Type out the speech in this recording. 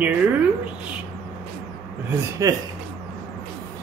Yes.